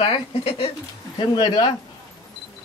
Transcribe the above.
Đấy. Thêm người nữa.